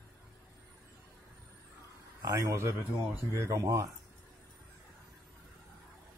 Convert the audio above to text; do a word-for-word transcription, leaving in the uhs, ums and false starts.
I ain't gonna slip it too long and see if it come hot.